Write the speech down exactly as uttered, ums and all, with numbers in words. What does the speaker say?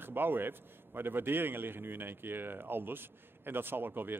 Gebouwen hebt, maar de waarderingen liggen nu in één keer anders. En dat zal ook wel weer.